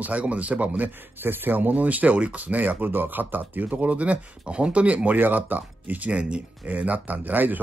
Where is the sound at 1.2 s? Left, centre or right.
Right.